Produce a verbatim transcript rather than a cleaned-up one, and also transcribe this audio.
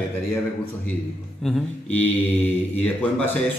Secretaría de Recursos Hídricos. Uh-huh. Y, y después en base a eso